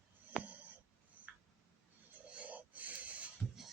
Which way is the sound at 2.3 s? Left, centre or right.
Right.